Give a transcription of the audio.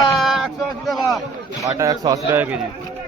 বাটা 180 টাকা কেজি।